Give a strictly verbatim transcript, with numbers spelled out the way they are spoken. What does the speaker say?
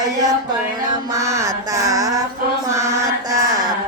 પણ માતા કુમાતા.